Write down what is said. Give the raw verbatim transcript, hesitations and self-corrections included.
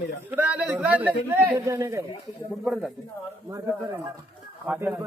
इकडे आले, इकडे आले, इकडे. कुठपर्यंत जाते? मार्केटपर्यंत.